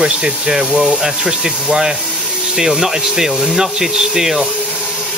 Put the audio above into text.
Twisted wire steel, knotted steel, the knotted steel.